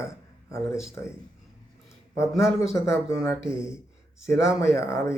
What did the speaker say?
అలరిస్తాయి. 14వ శతాబ్దం నాటి శిలామయ ఆలయం.